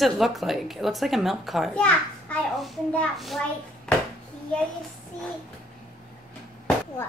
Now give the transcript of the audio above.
Does it look like? It looks like a milk carton. Yeah, I opened that right here, you see. What?